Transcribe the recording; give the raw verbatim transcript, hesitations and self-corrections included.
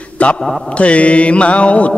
Tập thì mau.